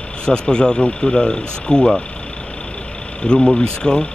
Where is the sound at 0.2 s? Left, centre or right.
Left.